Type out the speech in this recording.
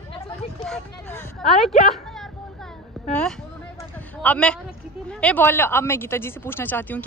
अरे क्या है? अब मैं गीता जी से पूछना चाहती हूँ कि।